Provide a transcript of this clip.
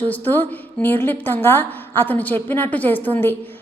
చూస్తూ నిర్లిప్తంగా అతను చెప్పినట్టు చేస్తుంది.